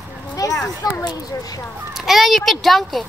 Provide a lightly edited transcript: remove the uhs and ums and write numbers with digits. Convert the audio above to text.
This is the laser shot. And then you can dunk it.